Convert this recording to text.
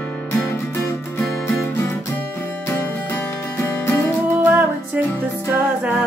Ooh, I would take the stars out.